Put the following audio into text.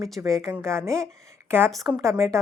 మిర్చి వేగంగానే క్యాప్సికమ్ టమాటా.